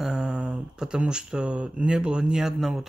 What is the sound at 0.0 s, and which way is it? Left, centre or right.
Speech, centre.